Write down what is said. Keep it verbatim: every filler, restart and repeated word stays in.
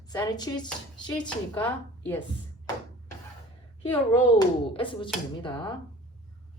Sandwich 씨에이치니까 yes. Hero S 붙이면 됩니다.